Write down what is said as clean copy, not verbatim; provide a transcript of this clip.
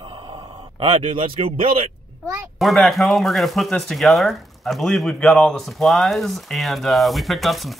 All right, dude, let's go build it. What? We're back home. We're going to put this together. I believe we've got all the supplies, and we picked up some